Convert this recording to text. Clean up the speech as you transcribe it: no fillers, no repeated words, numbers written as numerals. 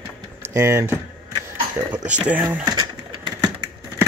And gotta put this down.